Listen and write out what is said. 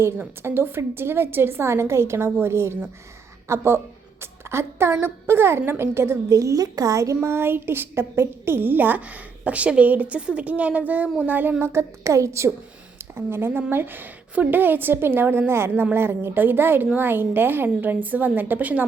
എന്തോ ഫ്രിഡ്ജിൽ വെച്ചൊരു സാധനം കഴിക്കണ പോലെയായിരുന്നു. അപ്പോൾ ആ തണുപ്പ് കാരണം എനിക്കത് വലിയ കാര്യമായിട്ട് ഇഷ്ടപ്പെട്ടില്ല. പക്ഷെ മേടിച്ച സ്ഥിതിക്ക് ഞാനത് മൂന്നാലെണ്ണമൊക്കെ കഴിച്ചു. അങ്ങനെ നമ്മൾ ഫുഡ് കഴിച്ച് പിന്നെ അവിടെ നിന്ന് നേരെ നമ്മൾ ഇറങ്ങിട്ടോ. ഇതായിരുന്നു അതിന്റെ എൻട്രൻസ് വന്നിട്ട്. പക്ഷെ.